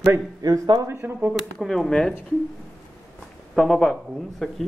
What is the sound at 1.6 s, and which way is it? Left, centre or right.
Speech, centre.